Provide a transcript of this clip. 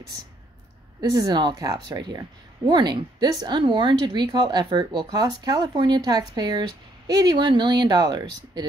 This is in all caps right here. Warning, this unwarranted recall effort will cost California taxpayers $81 million. It